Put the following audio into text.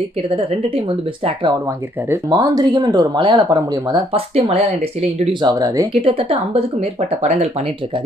கிட்டத்தட்ட 2 டைம் வந்து best actor award வாங்கியிருக்காரு. மாந்திரிகம் என்ற ஒரு மலையாள படம் மூலியமா தான் ஃபர்ஸ்ட் டைம் மலையாள இண்டஸ்ட்ரியில இன்ட்ரடியூஸ் ஆகுறாரு. கிட்டத்தட்ட 50க்கும் மேற்பட்ட படங்கள் பண்ணிட்டு இருக்காரு.